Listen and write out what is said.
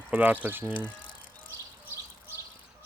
Polatać nim.